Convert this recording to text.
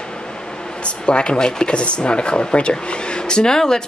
It's black and white because it's not a color printer. So now let's